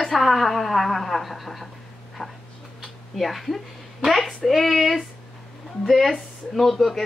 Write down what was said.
Ha ha ha ha ha ha ha ha. Yeah. Next is this notebook.